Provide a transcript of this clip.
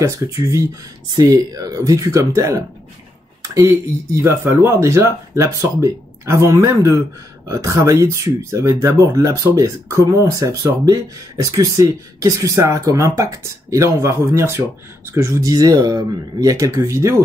Ce que tu vis, c'est vécu comme tel, et il va falloir déjà l'absorber avant même de travailler dessus. Ça va être d'abord de l'absorber. Comment c'est absorbé? Qu'est-ce que ça a comme impact? Et là, on va revenir sur ce que je vous disais il y a quelques vidéos.